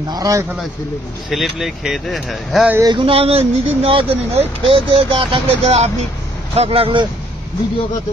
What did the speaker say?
নাড়ায় ফেলায় ছেলে। ছেলে পেলে খেয়ে দেয়। হ্যাঁ। হ্যাঁ, এগুলো আমি নিজে নেওয়ার জন্য না, ওই খেয়ে দিয়ে যা থাকলে, যা আপনি শখ লাগলে ভিডিও কাছে।